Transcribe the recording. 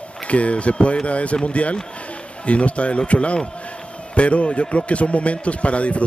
Que se pueda ir a ese mundial y no está del otro lado. Pero yo creo que son momentos para disfrutar.